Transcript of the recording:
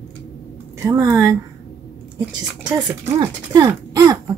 Come on. It just doesn't want to come out.